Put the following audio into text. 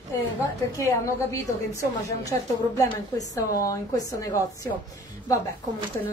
Perché hanno capito che insomma c'è un certo problema in questo negozio. Vabbè, comunque noi.